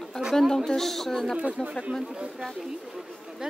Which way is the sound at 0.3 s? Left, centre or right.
Centre.